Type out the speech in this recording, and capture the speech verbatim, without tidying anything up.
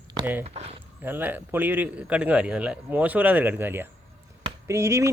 ഏ നല്ല പൊളിയൊരു കടുങ്ങാലി, നല്ല മോശമില്ലാത്തൊരു കടുങ്ങാലിയാണ്. പിന്നെ ഇരുമീൻ.